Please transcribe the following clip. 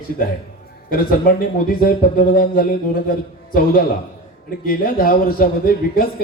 आहे, कारण सन्माननीय मोदी साहेब पंतप्रधान झाले 2014ला आणि गेल्या 10 वर्षामध्ये विकास.